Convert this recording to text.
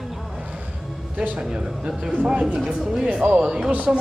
Też aniołek. No to fajnie, gratuluję. O, już są.